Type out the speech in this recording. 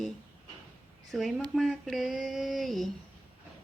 สวยมากๆเลย